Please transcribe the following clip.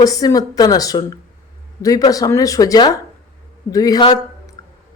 পশ্চিমোত্তানাসন। দুই পা সামনে সোজা, দুই হাত।